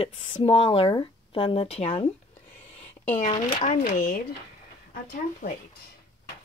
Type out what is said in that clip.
It's smaller than the tin, and I made a template.